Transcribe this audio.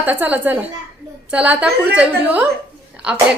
आता चला चला चला, आता पुढचा व्हिडिओ आपल्या.